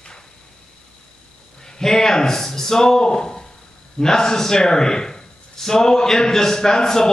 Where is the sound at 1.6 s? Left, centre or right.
Centre.